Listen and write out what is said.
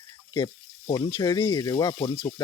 เก็บผลเชอรี่ หรือว่าผลสุก